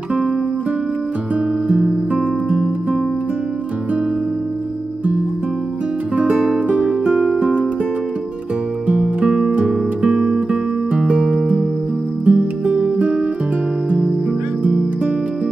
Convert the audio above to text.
(no speech)